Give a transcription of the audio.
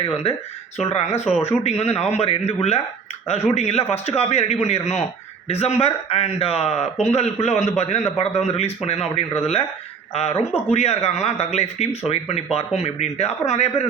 வந்து சொல்கிறாங்க. So shooting வந்து நவம்பர் எண்டுக்குள்ளே, அதாவது ஷூட்டிங் இல்லை, ஃபஸ்ட்டு காப்பியை ரெடி பண்ணிடணும். டிசம்பர் அண்ட் பொங்கலுக்குள்ளே வந்து பார்த்தீங்கன்னா இந்த படத்தை வந்து ரிலீஸ் பண்ணிடணும் அப்படின்றதுல ரொம்ப குறியாக இருக்காங்களாம் தக் life team. So wait பண்ணி பார்ப்போம் எப்படின்ட்டு. அப்புறம் நிறைய பேர்.